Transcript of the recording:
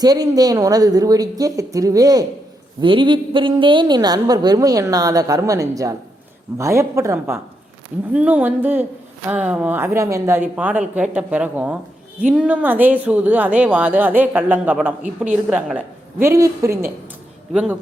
தெரிந்தேன் உனது திருவடிக்கே திருவே வெறிவி பிரிந்தேன் என் அன்பர் பெருமை எண்ணாத கர்ம நெஞ்சால். பயப்படுறேன்ப்பா. இன்னும் வந்து அபிராமி அந்தாதி பாடல் கேட்ட பிறகும் இன்னும் அதே சூது, அதே வாது, அதே கள்ளங்கபடம் இப்படி இருக்கிறாங்களே, வெறிவி பிரிந்தேன். இவங்க.